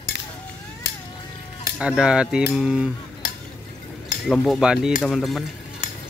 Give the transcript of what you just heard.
Ada tim Lombok Bali teman-teman.